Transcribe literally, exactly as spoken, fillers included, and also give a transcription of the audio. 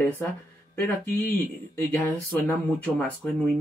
Pero aquí ya suena mucho más genuino.